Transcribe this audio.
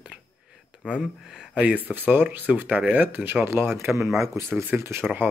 تمام. اي استفسار سيبوا في التعليقات، ان شاء الله هنكمل معاكم سلسلة الشروحات.